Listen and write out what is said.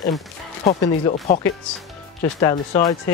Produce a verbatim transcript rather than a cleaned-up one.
And pop in these little pockets just down the sides here.